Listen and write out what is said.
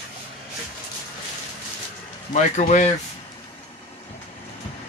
Microwave.